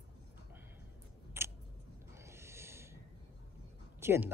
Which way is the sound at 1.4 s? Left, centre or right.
Centre.